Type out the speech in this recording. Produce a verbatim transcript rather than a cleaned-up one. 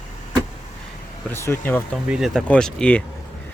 Присутні в автомобілі також і